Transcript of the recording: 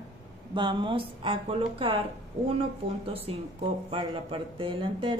Vamos a colocar 1.5 para la parte delantera.